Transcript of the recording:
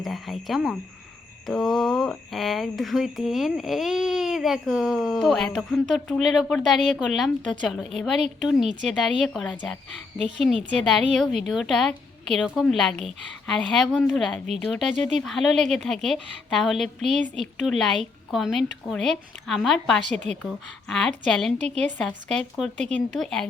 দেখাই কেমন। তো 1 2 3, এই দেখো। তো এতক্ষণ তো টুলের ওপর দাঁড়িয়ে করলাম, তো চলো এবার একটু নিচে দাঁড়িয়ে করা যাক, দেখি নিচে দাঁড়িয়েও ভিডিওটা কীরকম লাগে। আর হ্যাঁ বন্ধুরা, ভিডিওটা যদি ভালো লেগে থাকে তাহলে প্লিজ একটু লাইক কমেন্ট করে আমার পাশে থেকো, আর চ্যানেলটিকে সাবস্ক্রাইব করতে কিন্তু।